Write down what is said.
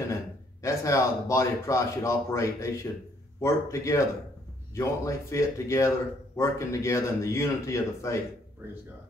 And that's how the body of Christ should operate. They should work together, jointly fit together, working together in the unity of the faith. Praise God.